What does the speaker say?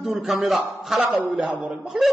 Duul ka mida khalaqa uu Ilaah abuuray makhluuq.